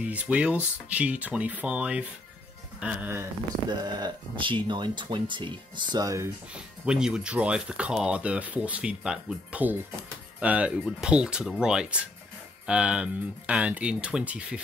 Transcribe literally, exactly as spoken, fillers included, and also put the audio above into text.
These wheels, G twenty-five and the G nine twenty. So when you would drive the car, the force feedback would pull, uh, it would pull to the right. Um, and in twenty fifteen,